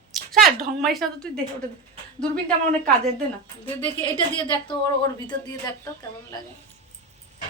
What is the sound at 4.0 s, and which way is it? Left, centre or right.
A woman's voice, centre.